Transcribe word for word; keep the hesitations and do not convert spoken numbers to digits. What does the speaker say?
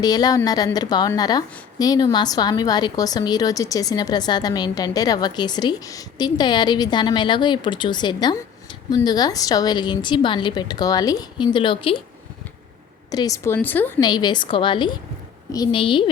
ఎలా ఉన్నారు? అందరు బాగున్నారా? నేను మా స్వామి వారి కోసం ఈరోజు చేసిన ప్రసాదం ఏంటంటే రవ్వ కేసరి. దీని తయారీ విధానం ఎలాగో ఇప్పుడు చూసేద్దాం. ముందుగా స్టవ్ వెలిగించి బాండ్లీ పెట్టుకోవాలి. ఇందులోకి త్రీ స్పూన్స్ నెయ్యి వేసుకోవాలి. ఈ నెయ్యి.